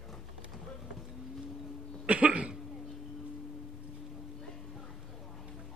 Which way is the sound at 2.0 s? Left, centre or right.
Right.